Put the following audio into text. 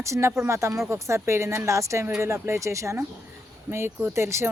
చిన్నప్పుడు మా తమ్ముడికి ఒకసారి పేలిందని లాస్ట్ టైం వీడియోలో అప్లై చేశాను, మీకు తెలిసే.